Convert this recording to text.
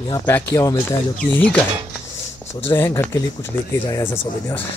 यहाँ पैक किया हुआ मिलता है जो कि यहीं का है। सोच रहे हैं घर के लिए कुछ लेके जाए ऐसा सोवेनियर।